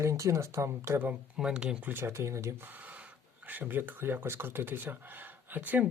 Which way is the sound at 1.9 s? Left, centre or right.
Right.